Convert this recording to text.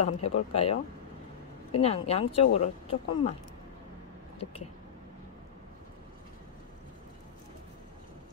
한번 해볼까요? 그냥 양쪽으로 조금만 이렇게.